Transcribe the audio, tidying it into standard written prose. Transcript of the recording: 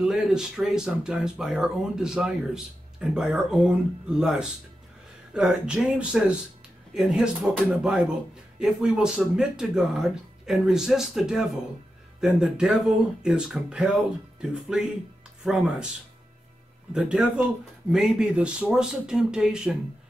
Led astray sometimes by our own desires and by our own lust. James says in his book in the Bible, if we will submit to God and resist the devil, then the devil is compelled to flee from us. The devil may be the source of temptation,